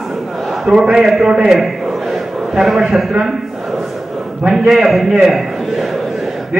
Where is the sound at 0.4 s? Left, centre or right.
Centre.